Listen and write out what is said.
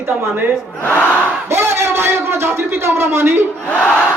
পিতা মানে? বলো, এর বাইরে কোনো জাতির পিতা আমরা মানি?